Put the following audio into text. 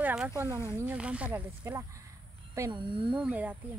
Grabar cuando los niños van para la escuela, pero no me da tiempo.